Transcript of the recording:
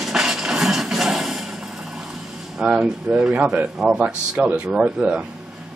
And there we have it, Arvak's skull is right there.